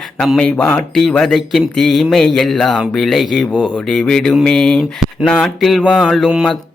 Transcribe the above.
நம்மை வாட்டி வதைக்கும் தீமை எல்லாம் விலகி ஓடிவிடுமே. நாட்டில் வாழும்.